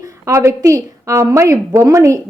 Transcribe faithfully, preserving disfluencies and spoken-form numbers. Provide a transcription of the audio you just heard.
ఆ వ్యక్తి ఆ అమ్మాయి బొమ్మని.